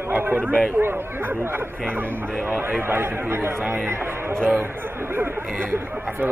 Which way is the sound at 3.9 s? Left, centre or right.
Right.